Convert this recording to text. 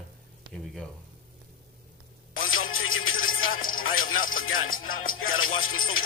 Here we go. Ones I'm taking to the top, I have not forgotten. Gotta watch them so.